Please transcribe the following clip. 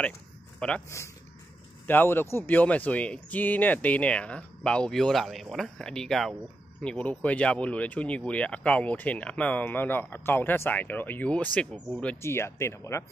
တယ်ပေါ့နော်။ဒါကိုတခုပြောမယ်ဆိုရင်ကြီးနဲ့သေးနဲ့ဟာဘာကိုပြောတာလဲပေါ့နော်။အဓိကကိုညီကိုတို့ခွဲကြဖို့လိုတယ်။ချို့ညီကိုတွေကအကောင်ကိုထင်တယ်အမှန်မှန်တော့အကောင်ထက်ဆိုင်ကျွန်တော်အရိုးအစ်စ်ကိုပိုပြီးတော့ကြည့်ရတဲ့တယ်ပေါ့နော်။